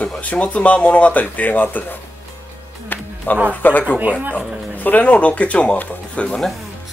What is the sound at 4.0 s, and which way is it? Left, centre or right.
Speech, right.